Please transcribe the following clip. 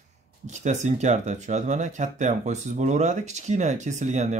Ikkita sim karta tushadi mana, katta ham qo'ysangiz bo'laveradi, kichkina kesilganda.